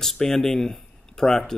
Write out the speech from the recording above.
Expanding practice.